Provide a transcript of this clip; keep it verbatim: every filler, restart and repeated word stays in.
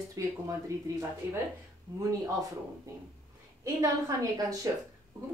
twee komma drie drie whatever, moenie afrond nie. En dan gaan jy kan shift. Hoekom?